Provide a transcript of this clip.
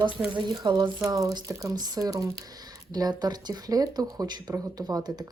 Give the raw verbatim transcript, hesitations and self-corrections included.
Власне, заїхала за ось таким сиром для тартіфлету. Хочу приготувати такий.